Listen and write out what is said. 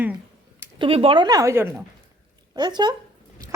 তুমি বড় না, ওই জন্য, বুঝেছো?